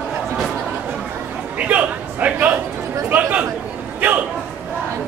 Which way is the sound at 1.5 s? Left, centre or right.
Right.